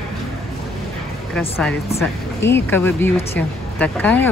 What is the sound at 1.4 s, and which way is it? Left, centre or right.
Speech, centre.